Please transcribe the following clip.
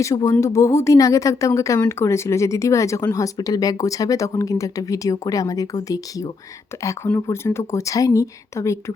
কিছু বন্ধু বহুদিন আগে থাকতে আমাকে কমেন্ট করেছিল যে দিদিভাই যখন হসপিটাল ব্যাগ গোছাবে তখন কিন্তু একটা ভিডিও করে আমাদেরকেও দেখিও। তো এখনও পর্যন্ত গোছায়নি, তবে একটু।